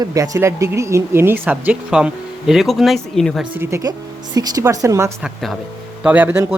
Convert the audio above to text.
Bachelor degree in any subject from recognise university থেকে 60% marks থাকতে হবে, তবে আবেদন।